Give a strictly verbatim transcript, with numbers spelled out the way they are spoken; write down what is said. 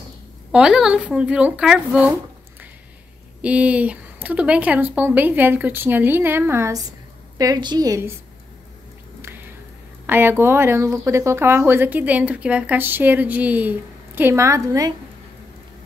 Olha lá no fundo, virou um carvão. E tudo bem que eram uns pão bem velhos que eu tinha ali, né? Mas perdi eles. Aí agora eu não vou poder colocar o arroz aqui dentro, que vai ficar cheiro de queimado, né?